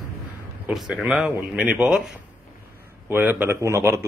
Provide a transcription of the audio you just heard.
كرسي هنا وال mini bar وبلكونه برضو.